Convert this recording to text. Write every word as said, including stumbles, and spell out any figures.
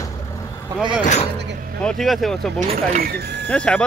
Oh, thik ase, so bonu tai. Ne saba.